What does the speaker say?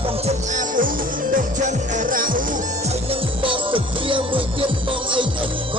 បងចិនអាអ៊ូបងចិនរ៉ាអ៊ូហើយនឹងបងសុធាមួយទៀតបងអីទេ។